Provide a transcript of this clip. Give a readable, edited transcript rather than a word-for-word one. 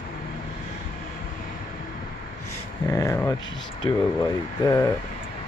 And let's just do it like that.